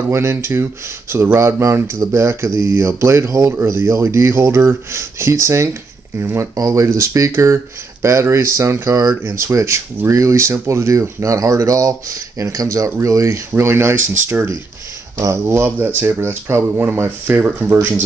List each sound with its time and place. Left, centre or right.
0.1 s speech: right
13.5 s speech: right